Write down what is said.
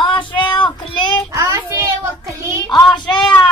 अ से ओखली। अ से ओखली। अ से।